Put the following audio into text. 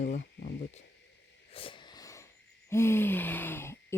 Мабуть. І